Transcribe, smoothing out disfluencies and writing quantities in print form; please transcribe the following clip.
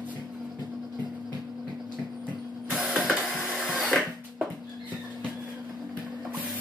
(no speech)